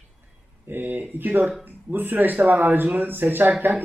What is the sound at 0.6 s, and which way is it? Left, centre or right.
Speech, right.